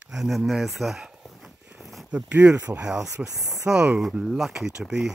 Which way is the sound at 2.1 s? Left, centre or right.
Right.